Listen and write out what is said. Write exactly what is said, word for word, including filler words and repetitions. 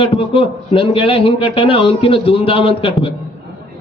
ಕಟ್ಬೇಕು? ನನ್ ಗೆಳೆಯ ಹಿಂಗ್ ಕಟ್ಟಾನ, ಅವನ್ಕಿನ್ನ ಧೂಮ್ ಧಾಮ್ ಅಂತ ಕಟ್ಬೇಕು.